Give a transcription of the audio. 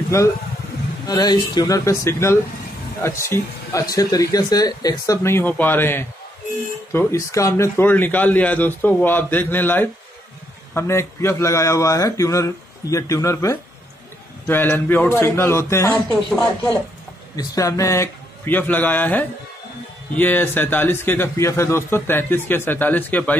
Signal है, इस tuner पे सिग्नल अच्छे तरीके से एक्सेप्ट नहीं हो पा रहे हैं, तो इसका हमने तोड़ निकाल लिया है दोस्तों, वो आप देख लें लाइव। हमने एक पीएफ लगाया हुआ है ट्यूनर, ये ट्यूनर पे जो LNB out signal होते हैं, इस पे हमने एक पीएफ लगाया है। ये 47 के का पीएफ है दोस्तों, 33 के, 47 के, 22।